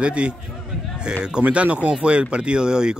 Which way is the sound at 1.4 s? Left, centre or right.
Right.